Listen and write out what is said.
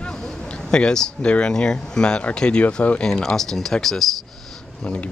Hey guys, Dayron here. I'm at Arcade UFO in Austin, Texas. I'm going to give